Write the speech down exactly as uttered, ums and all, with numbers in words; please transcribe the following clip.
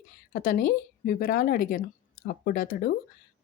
అతని వివరాలు అడిగెను. అప్పుడతడు.